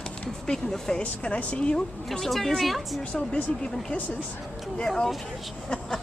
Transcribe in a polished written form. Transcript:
Speaking of face, can I see you? Can we turn around? You're so busy giving kisses. Yeah, oh.